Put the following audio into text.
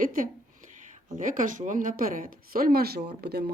Але кажу вам наперед. Соль мажор будемо.